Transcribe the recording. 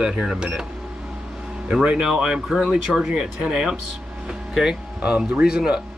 That here in a minute. And right now I am currently charging at 10 amps. Okay. The reason